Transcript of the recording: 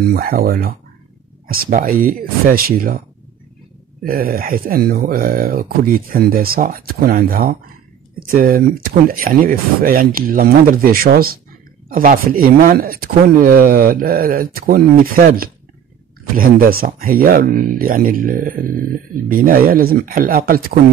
محاولة حسب رأيي فاشلة، حيث أنه كلية هندسة تكون عندها تكون يعني la moindre des choses، أضعف الإيمان تكون مثال في الهندسة. هي يعني البناية لازم على الأقل تكون.